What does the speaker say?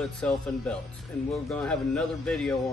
Itself and belts. And we're going to have another video